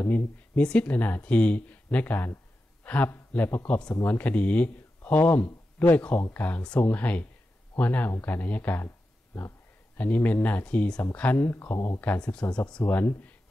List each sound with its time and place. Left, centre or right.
0.1 s speech: centre
2.8 s a sound: left
3.1 s speech: left
8.8 s a sound: left
9.9 s speech: left
12.2 s speech: centre
12.8 s speech: left